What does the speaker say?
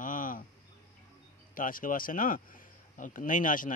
हाँ, तो आज के बाद से ना नहीं नाचना।